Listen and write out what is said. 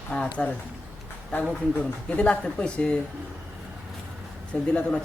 हां चालेल, टाक बुकिंग करून. किती लागतात पैसे? चल, दिला तुला.